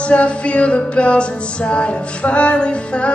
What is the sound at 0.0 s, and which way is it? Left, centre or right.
Music, left.